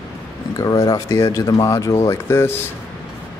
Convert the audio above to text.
And go right off the edge of the module like this.